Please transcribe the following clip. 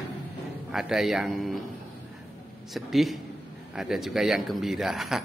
Ada yang sedih, ada juga yang gembira.